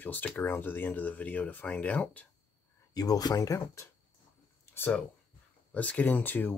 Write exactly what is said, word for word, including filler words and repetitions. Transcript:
If you'll stick around to the end of the video to find out, you will find out. So, let's get into